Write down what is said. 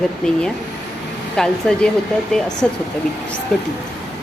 नाही आहे. कालचं जे होतं ते असंच होतं विस्कटीत.